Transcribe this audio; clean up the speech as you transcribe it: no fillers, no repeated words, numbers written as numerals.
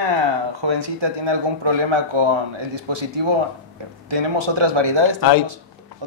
Jovencita tiene algún problema con el dispositivo, tenemos otras variedades. Hay.